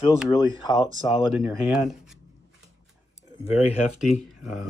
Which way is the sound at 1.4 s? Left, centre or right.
Centre.